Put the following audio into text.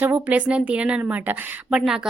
Plus నేను తినను అనమాట. బట్ నాకు.